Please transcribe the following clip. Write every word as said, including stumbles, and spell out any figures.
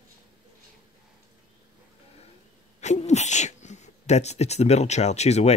That's, it's the middle child. She's awake.